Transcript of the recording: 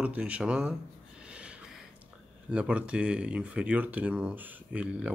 En llamada. En la parte inferior tenemos el